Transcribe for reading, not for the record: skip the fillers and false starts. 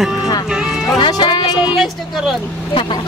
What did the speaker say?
Na siya. Surprise nyo karon.